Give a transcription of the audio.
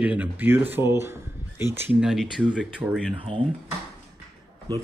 In a beautiful 1892 Victorian home. Look.